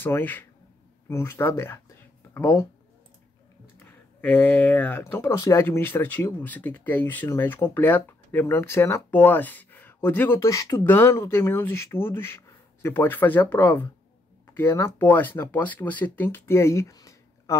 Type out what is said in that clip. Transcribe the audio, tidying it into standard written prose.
Vão estar abertas, tá bom? Então, para auxiliar administrativo, você tem que ter aí o ensino médio completo. Lembrando que isso é na posse. Rodrigo, eu estou estudando, estou terminando os estudos. Você pode fazer a prova, porque é na posse que você tem que ter aí.